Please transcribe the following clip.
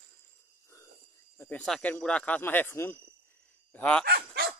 Vai pensar que era um buraco, mas é fundo. Já.